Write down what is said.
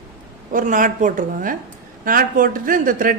ஒரு not போட்டுருக்கோங்க. Not போட்டுட்டு இந்த த்ரெட்.